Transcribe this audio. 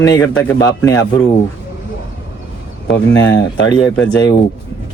નહીં કરતા કે બાપની આબરૂ પગને તળિયા પર જાય એવું.